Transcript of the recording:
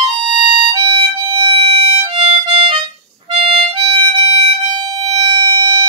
(no speech)